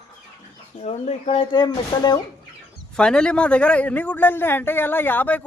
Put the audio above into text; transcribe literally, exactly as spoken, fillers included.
రెండు ఇక్కడైతే ఏం పెట్టలేవు. ఫైనల్లీ మా దగ్గర ఎన్ని గుడ్లు వెళ్ళినాయి అంటే ఇలా యాభై.